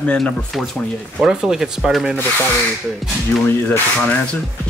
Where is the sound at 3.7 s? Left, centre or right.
Left.